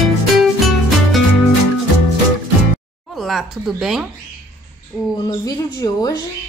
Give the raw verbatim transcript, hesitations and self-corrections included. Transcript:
Olá, tudo bem? O, no vídeo de hoje